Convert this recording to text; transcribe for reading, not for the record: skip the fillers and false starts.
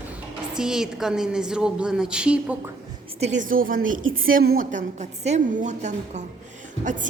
З цієї тканини зроблено чіпок стилізований. І це мотанка, це мотанка. А ці